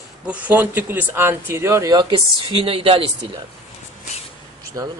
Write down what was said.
Bu fonticulus anterior yoki sphenoidalis deyiladi. Tushunarlimi?